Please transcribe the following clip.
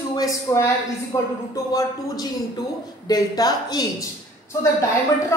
Rho square is equal to root over 2g into delta H. So the diameter